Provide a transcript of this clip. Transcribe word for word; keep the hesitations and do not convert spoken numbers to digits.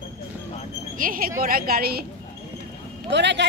ये है गोरा गाड़ी, गोरा गाड़ी।